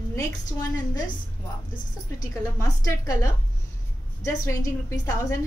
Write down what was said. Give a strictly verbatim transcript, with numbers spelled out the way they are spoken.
Next one in this, wow, this is a pretty color, mustard color, just ranging rupees thousand.